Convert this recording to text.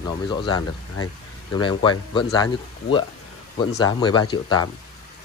Nó mới rõ ràng được. Hay hôm nay em quay vẫn giá như cũ ạ, vẫn giá 13,8 triệu.